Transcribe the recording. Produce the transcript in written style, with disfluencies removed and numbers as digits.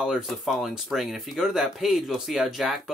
the following spring. And if you go to that page, you'll see how Jack